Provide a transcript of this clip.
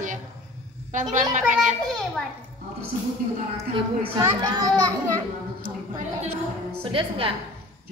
Ya. Pelan-pelan makannya. Hal tersebut diutarakan Ya bukan. Pedas nggak?